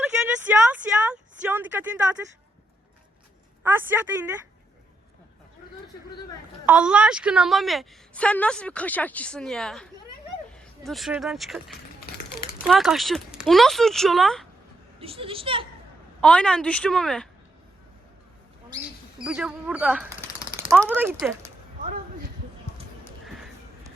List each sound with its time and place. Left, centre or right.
0.4 s a sound: centre
3.6 s a woman's voice: centre
6.7 s a woman's voice: centre
15.0 s speech: centre
16.2 s a woman's voice: centre
19.2 s a woman's voice: centre
23.0 s a sound: centre